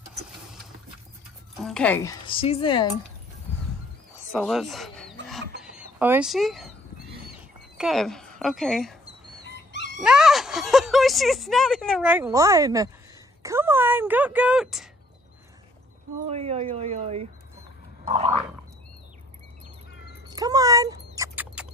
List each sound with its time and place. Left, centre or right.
1.6 s speech: centre
4.3 s speech: centre
5.6 s chicken: centre
7.7 s speech: centre
9.4 s dog: left
10.0 s speech: centre
16.3 s speech: centre
18.0 s a sound: centre
20.2 s cat: centre